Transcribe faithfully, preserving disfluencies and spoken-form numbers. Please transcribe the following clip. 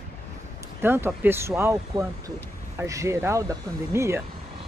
tanto a pessoal quanto a geral da pandemia.